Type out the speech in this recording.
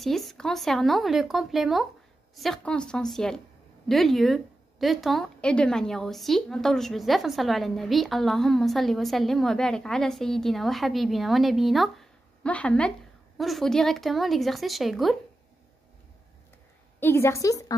6 concernant le complément circonstanciel de lieu, de temps et de manière aussi. ما نطولوش بزاف، نصلوا على النبي. اللهم صل وسلم وبارك على سيدنا وحبيبنا ونبينا محمد. ونشوفوا directement l'exercice شا يقول. Exercice 1.